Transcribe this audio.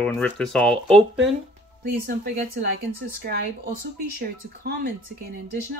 And rip this all open. Please don't forget to like and subscribe. Also be sure to comment to gain additional